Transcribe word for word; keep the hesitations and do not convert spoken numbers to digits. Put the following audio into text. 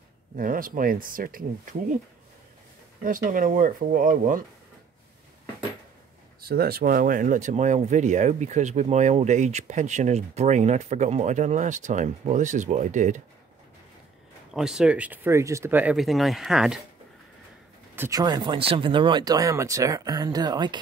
Now that's my inserting tool. That's not gonna work for what I want. So that's why I went and looked at my old video, because with my old age pensioner's brain, I'd forgotten what I'd done last time. Well, this is what I did. I searched through just about everything I had to try and find something the right diameter, and uh, I